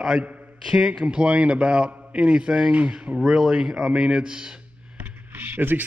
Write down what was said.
I can't complain about anything really. I mean, it's